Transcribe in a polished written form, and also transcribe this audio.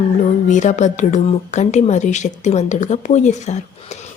వీరభద్రుడు ముక్కంటి మరియు శక్తివంతుడిగా పూజిస్తారు.